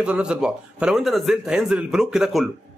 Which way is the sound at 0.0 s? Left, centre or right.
Centre.